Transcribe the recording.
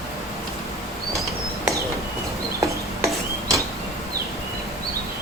(no speech)